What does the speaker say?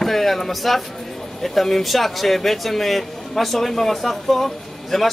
על המסך את הממשק שבעצם מה שרואים במסך פה זה מה.